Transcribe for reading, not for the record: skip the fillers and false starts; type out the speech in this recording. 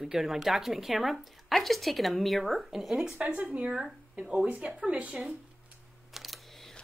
We go to my document camera. I've just taken a mirror, an inexpensive mirror, and always get permission.